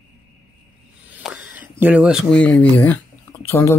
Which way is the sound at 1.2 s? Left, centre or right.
Centre.